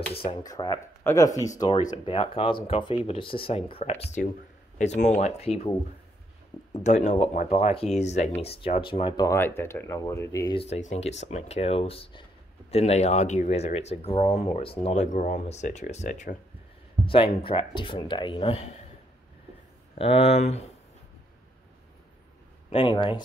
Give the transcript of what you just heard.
It's the same crap. I got a few stories about Cars and Coffee, but it's the same crap still. It's more like people don't know what my bike is, they misjudge my bike, they don't know what it is, they think it's something else. Then they argue whether it's a Grom or it's not a Grom, etc., etc. Same crap, different day, you know. Anyway,